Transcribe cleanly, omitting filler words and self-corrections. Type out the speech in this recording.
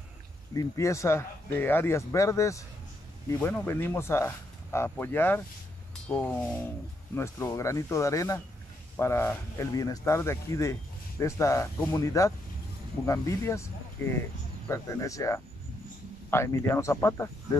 Limpieza de áreas verdes y bueno, venimos a apoyar con nuestro granito de arena para el bienestar de aquí, de esta comunidad Bugambilias, que pertenece a Emiliano Zapata.